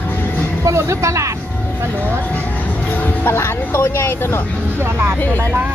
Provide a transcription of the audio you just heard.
ปลาหลดหรือปลาหลาด ปลาหลด ปลาหลาดตัวใหญ่ตัวเนาะ ปลาหลาดตัวละ